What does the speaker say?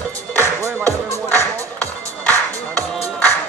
Băi, mai am memorie, mă?